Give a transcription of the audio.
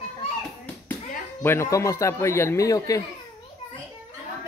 Bueno, ¿cómo está pues? ¿Y el mío qué?